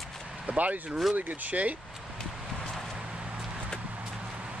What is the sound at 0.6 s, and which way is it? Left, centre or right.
Speech, right.